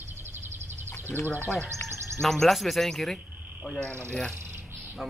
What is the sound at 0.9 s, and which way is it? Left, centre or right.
Bird, left.